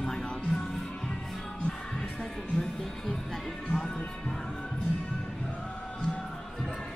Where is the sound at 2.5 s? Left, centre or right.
Centre.